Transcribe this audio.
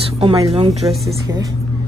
All my long dresses here.